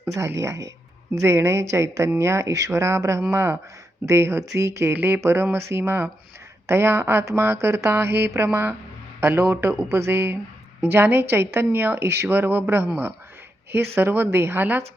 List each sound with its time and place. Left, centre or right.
0.3 s a woman's voice: right